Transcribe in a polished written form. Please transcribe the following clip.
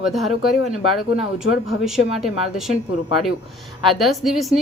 વધારો કર્યો અને બાળકોના ઉજ્જવળ ભવિષ્ય માટે માર્ગદર્શન પૂરું પાડ્યું. આ 10 દિવસની